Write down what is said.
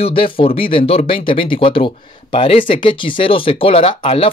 De Forbidden Door 2024, parece que Hechicero se colará a la